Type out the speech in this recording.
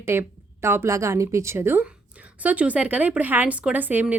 Top లాగా అనిపించదు. So చూసారు కదా, ఇప్పుడు హ్యాండ్స్ కూడా సేమ్.